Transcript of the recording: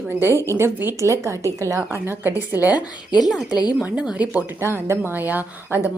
வந்து இந்த வீட்டில் காட்டிக்கலாம். ஆனால் கடைசியில் எல்லாத்துலேயும் மண்ணை வாரி போட்டுட்டான் அந்த மாயா. அந்த.